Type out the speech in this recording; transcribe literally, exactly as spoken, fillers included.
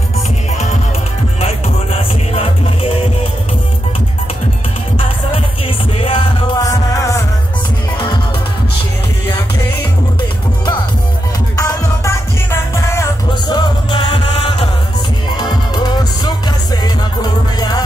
Ngai mpona zelaka ye, azalaki se awa. Chéri akei mobembo, alobaki na ngai akozonga, osuka se akoya.